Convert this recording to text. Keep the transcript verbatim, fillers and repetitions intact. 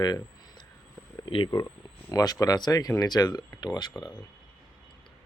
ইয়ে ওয়াশ করা আছে, এখানে নিচে একটা ওয়াশ করা।